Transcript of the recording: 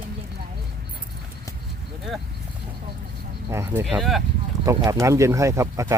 เย็นๆไว้ นี่ครับ ต้องอาบน้ำเย็นให้ครับอากาศ